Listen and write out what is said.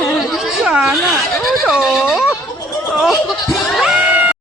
สารอ่ะ โอ้โห